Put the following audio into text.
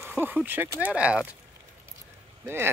Oh, check that out. Man.